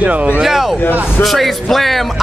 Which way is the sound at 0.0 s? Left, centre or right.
Right.